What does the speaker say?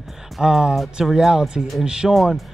to reality. And Sean